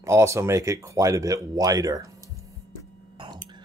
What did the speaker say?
Also make it quite a bit wider.